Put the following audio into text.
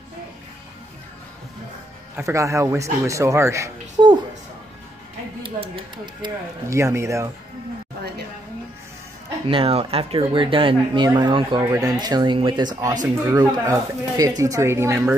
I forgot how whiskey was so harsh. Whew. I do love your Coke Zero, though. Yummy though. Now, after we're done, me and my uncle, we're done chilling with this awesome group of 50 to 80 members.